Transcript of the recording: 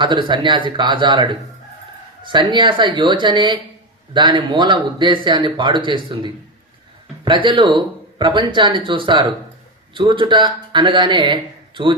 అతడు సన్యాసి కాజాలడు. సన్యాస యోచనే దాని మూల ఉద్దేశ్యాన్ని పాడు చేస్తుంది. ప్రజలు ప్రపంచాన్ని చూస్తారు. చూచుట అనగానే.